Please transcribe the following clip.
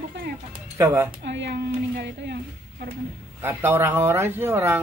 Bukan ya Pak? Siapa? Yang meninggal itu yang korban. Kata orang-orang sih orang.